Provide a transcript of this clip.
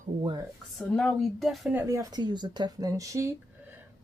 Works. So now we definitely have to use a Teflon sheet.